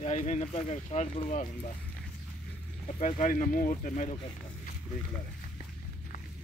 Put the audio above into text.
یار، نپا کر شارٹ بݨوا بندہ۔ پیر کھڑی نہ منہ تے میں تو کرتا۔ دیکھ لے۔